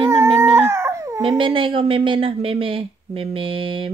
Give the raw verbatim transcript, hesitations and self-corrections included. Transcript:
Na meme na. Meme na ikaw, meme na, meme, meme.